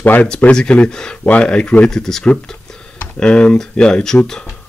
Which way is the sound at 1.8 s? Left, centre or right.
Centre.